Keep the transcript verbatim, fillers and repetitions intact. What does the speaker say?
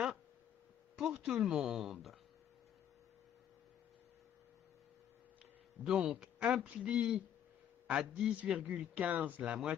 Pour tout le monde. Donc, un pli à dix virgule quinze la moitié.